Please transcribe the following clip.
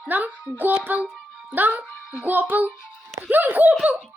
Нам Гопал. Нам Гопал. Нам Гопал.